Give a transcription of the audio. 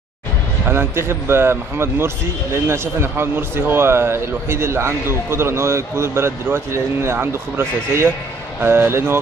أنا انتخب محمد مرسي لأن أنا شايف ان محمد مرسي هو الوحيد اللي عنده قدره ان هو يقود البلد دلوقتي، لأن عنده خبره سياسية، لأن هو.